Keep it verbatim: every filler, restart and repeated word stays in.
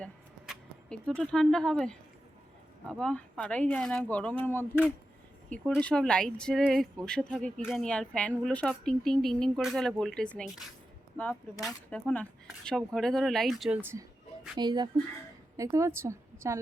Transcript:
একটু তো ঠান্ডা হবে। বাবা, পারাই যায় না গরমের মধ্যে। কি করে সব লাইট জ্বেলে বসে থাকে কি জানি। আর ফ্যানগুলো সব টিং টিং টিং টিং করে চলে, ভোল্টেজ নেই। বাপ রে বাপ, দেখো না সব ঘরে ঘরে লাইট জ্বলছে। এই দেখো, দেখতে পাচ্ছ? জানলা।